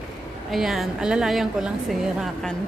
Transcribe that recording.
Ayan, alalayan ko lang si Rakan.